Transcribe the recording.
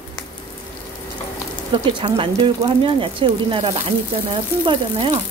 그렇게 장 만들고 하면 야채 우리나라 많이 있잖아요. 풍부하잖아요.